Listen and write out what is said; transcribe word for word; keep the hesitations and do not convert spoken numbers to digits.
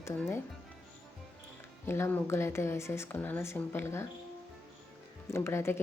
ఇలా ముగ్గులు అయితే వేసేసుకున్నాను సింపుల్గా. ఇప్పుడైతే.